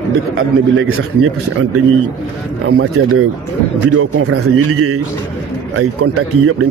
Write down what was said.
Dëkk àdduna bi léegi sax ñëpp ci dañuy en matière de vidéoconférence ñuy liggéey, ay contacts yi yëpp dañ.